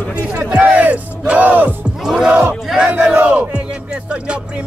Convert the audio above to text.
Dije 3, 2, 1, ¡préndelo! Y empiezo yo primero.